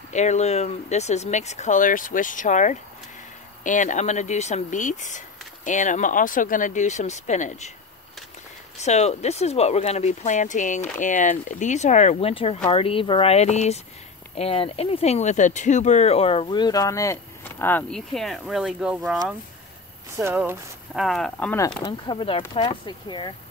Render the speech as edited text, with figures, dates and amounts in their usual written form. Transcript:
Heirloom. This is mixed color Swiss chard. And I'm going to do some beets, and I'm also going to do some spinach. So this is what we're going to be planting, and these are winter hardy varieties, and anything with a tuber or a root on it, you can't really go wrong. So I'm going to uncover our plastic here.